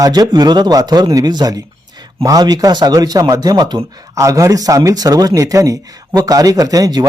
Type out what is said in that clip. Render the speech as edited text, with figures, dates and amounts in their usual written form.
भाजप विरोधात वातावरण निर्मिती झाली. महाविकास आघाडीच्या माध्यमातून आघाडीत सामील सर्वच नेत्यांनी व कार्यकर्त्यांनी जीवा.